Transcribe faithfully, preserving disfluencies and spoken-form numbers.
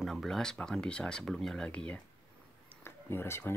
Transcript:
enam belas, bahkan bisa sebelumnya lagi ya. Ini resikonya.